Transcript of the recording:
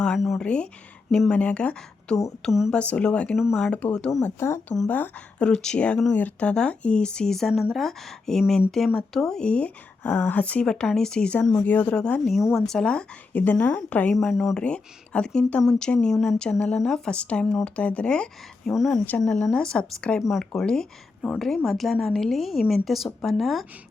ಮಾಡಿ ನೋಡಿರಿ. ನಿಮ್ಮ ಮನ್ಯಾಗ ತುಂಬ ಸುಲಭವಾಗಿಯೂ ಮಾಡ್ಬೋದು ಮತ್ತು ತುಂಬ ರುಚಿಯಾಗೂ ಇರ್ತದೆ. ಈ ಸೀಸನ್ ಅಂದ್ರೆ ಈ ಮೆಂತ್ಯ ಮತ್ತು ಈ ಹಸಿ ಬಟಾಣಿ ಸೀಸನ್ ಮುಗಿಯೋದ್ರಾಗ ನೀವು ಒಂದು ಸಲ ಇದನ್ನು ಟ್ರೈ ಮಾಡಿ ನೋಡಿರಿ. ಅದಕ್ಕಿಂತ ಮುಂಚೆ ನೀವು ನನ್ನ ಚಾನಲನ್ನು ಫಸ್ಟ್ ಟೈಮ್ ನೋಡ್ತಾಯಿದ್ರೆ ನೀವು ನನ್ನ ಚಾನಲನ್ನು ಸಬ್ಸ್ಕ್ರೈಬ್ ಮಾಡ್ಕೊಳ್ಳಿ. ನೋಡಿರಿ, ಮೊದಲ ನಾನಿಲ್ಲಿ ಈ ಮೆಂತ್ಯ ಸೊಪ್ಪನ್ನು.